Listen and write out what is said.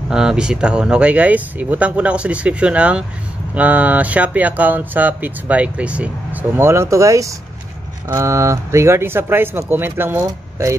Bisitahon. Okay guys, ibutang po na ako sa description ang Shopee account sa Pitch Bike Racing. So mao lang to guys. Regarding sa price, mag-comment lang mo kay.